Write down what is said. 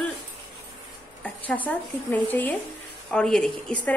अच्छा सा थिक नहीं चाहिए। और ये देखिए इस तरह।